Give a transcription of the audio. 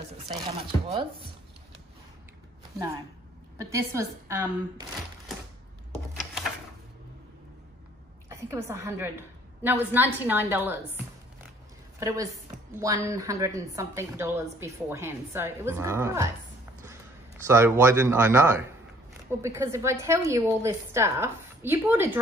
Does it say how much it was? No. But this was, I think it was 100. No, it was $99. But it was 100 and something dollars beforehand. So it was a good price. So why didn't I know? Well, because if I tell you all this stuff, you bought a